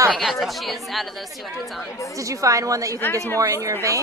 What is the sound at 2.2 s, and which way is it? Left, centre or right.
A woman's voice, right.